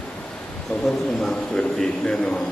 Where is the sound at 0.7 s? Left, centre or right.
Left.